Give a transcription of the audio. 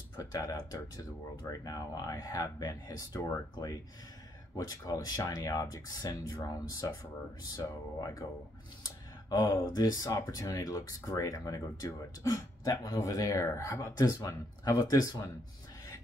Put that out there to the world right now. I have been historically what you call a shiny object syndrome sufferer. So I go, oh, this opportunity looks great. I'm going to go do it. That one over there. How about this one? How about this one?